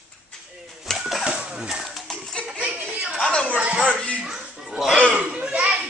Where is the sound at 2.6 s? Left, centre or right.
Right.